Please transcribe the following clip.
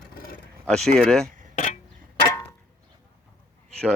Aşı yeri. Şöyle.